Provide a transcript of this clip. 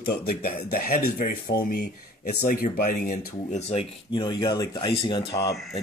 The head is very foamy. It's like you're biting into, it's like, you know, you got like the icing on top and